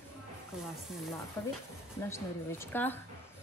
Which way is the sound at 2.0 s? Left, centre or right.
Centre.